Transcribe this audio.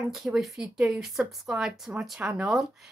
Thank you if you do subscribe to my channel.